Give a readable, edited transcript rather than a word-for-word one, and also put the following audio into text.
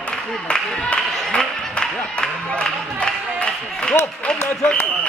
Ja. Kom, opletten.